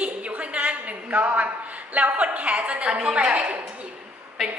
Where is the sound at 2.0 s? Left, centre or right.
Right.